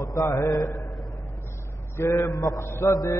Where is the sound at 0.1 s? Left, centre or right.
Left.